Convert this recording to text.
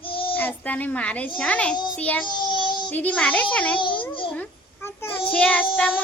આસ્થાને મારે છે, હા ને સિયા દીદી મારે છે ને? હમ? છે આસ્થામાં.